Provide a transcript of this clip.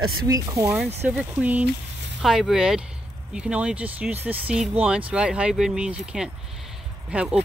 A sweet corn, Silver Queen hybrid. You can only just use the seed once, right? Hybrid means you can't have